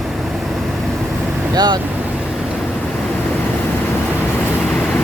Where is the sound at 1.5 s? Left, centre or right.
Right.